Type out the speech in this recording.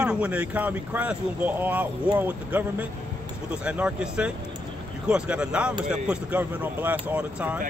When the economy crashes, we're gonna go all out war with the government. That's what those anarchists say. You, of course, got Anonymous that puts the government on blast all the time.